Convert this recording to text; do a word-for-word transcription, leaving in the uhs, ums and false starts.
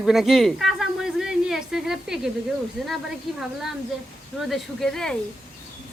নাকি? কাঁচা মরিচগুলো নিয়ে এসছে, এখানে পেকে পেকে উঠছে না, আবার কি ভাবলাম যে রোদে শুকে দেয়।